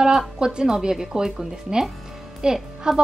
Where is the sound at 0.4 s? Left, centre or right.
Right.